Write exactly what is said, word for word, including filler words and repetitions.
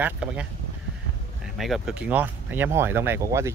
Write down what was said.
Các bác nhé. Đấy, máy gập cực kỳ ngon. Anh em hỏi dòng này có qua dịch.